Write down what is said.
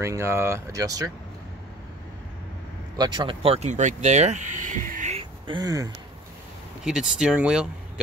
Adjuster. Electronic parking brake there. Heated steering wheel.